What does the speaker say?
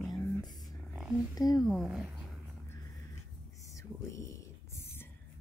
Hello. Sweets.